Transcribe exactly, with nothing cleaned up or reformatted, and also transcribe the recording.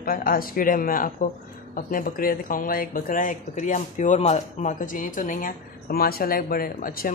पर आज की वीडियो में मैं आपको अपने बकरे दिखाऊंगा। एक बकरा है, एक बकरी है, प्योर माका चीनी तो नहीं है, तो माशाल्लाह एक बड़े अच्छे।